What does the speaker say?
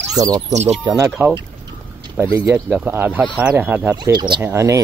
चलो अब तुम लोग चना खाओ। पहले ये देखो आधा खा रहे हैं आधा फेंक रहे हैं। अने।